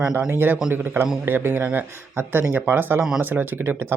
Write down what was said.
வேண்டாம், நீங்களே கொண்டுக்கிட்டு கிளம்புங்கடி அப்படிங்கிறாங்க. அத்தை நீங்கள் பழசெல்லாம் மனசில் வச்சுக்கிட்டு இப்படி.